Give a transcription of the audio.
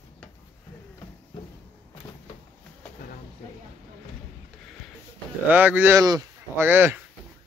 क्या गुजल आ गए।